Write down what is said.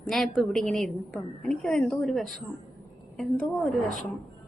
ഞാൻ ഇപ്പോൾ ഇവിടെ ഇങ്ങനെ ഇരുന്നപ്പം എനിക്ക് എന്തോ ഒരു വിഷമം, എന്തോ ഒരു വിഷമം.